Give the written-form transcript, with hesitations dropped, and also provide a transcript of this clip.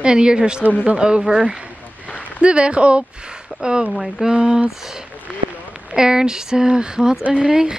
En hier zo stroomt het dan over de weg op. Oh my god. Ernstig, wat een regen.